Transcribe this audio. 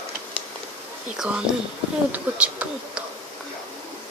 이거는 이거 누가 짚어놨다.